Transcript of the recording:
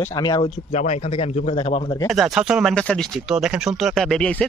আমি আর ওই যাবো না, এখান থেকে আমি জুম করে দেখাবো আপনাদেরকে। South মানকাচার district. তো দেখেন সুন্দর একটা বেবি আইছে।